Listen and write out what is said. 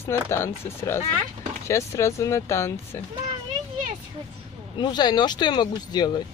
На танцы сразу. А? Сейчас сразу на танцы. Мам, я есть хочу. Ну, Зай, ну а что я могу сделать?